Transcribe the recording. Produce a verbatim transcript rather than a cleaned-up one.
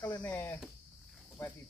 Kali ini.